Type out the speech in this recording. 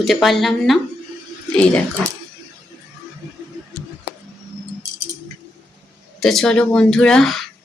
পারলাম না। এই দেখো। তো চলো বন্ধুরা।